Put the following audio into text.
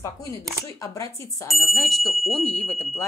Спокойной душой обратиться. Она знает, что он ей в этом плане.